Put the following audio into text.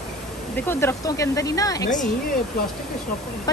देखो दरख्तों के अंदर ही ना। नहीं, ये प्लास्टिक के शॉप।